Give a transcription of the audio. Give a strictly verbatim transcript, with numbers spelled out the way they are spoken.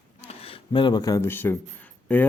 Merhaba kardeşlerim. Eğer